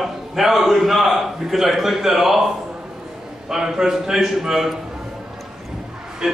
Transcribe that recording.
Now it would not, because I clicked that off. If I'm in presentation mode, it